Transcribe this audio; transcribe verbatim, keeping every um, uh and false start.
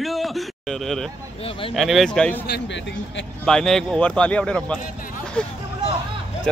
અરે અરે, anyways guys, ભાઈને એક ઓવર તો આલી આપણે રમવા.